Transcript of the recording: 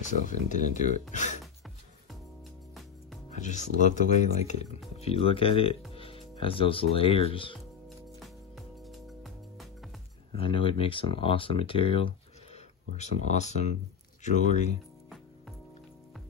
Myself and didn't do it. I just love the way, like, it, if you look at it, it has those layers. I know it makes some awesome material or some awesome jewelry.